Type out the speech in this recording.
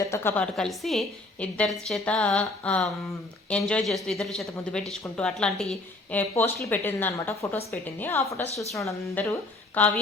ఇద్దరితో పాటు కలిసి ఇద్దరి చేత ఎంజాయ్ చేస్తూ, ఇద్దరి చేత ముద్దు పెట్టించుకుంటూ అట్లాంటి పోస్టులు పెట్టింది అనమాట, ఫొటోస్ పెట్టింది. ఆ ఫొటోస్ చూసిన వాళ్ళందరూ కావ్య.